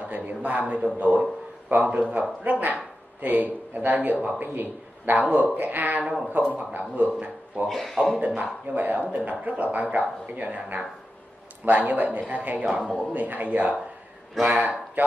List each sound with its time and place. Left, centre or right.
0.0 s a sound: right
0.9 s a man's voice: right
7.6 s speech: centre
8.7 s speech: right
12.8 s speech: centre
13.1 s a man's voice: right